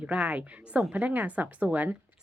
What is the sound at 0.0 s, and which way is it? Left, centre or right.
A woman's voice, centre.